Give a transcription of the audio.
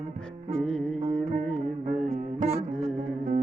İyi mi böyle de?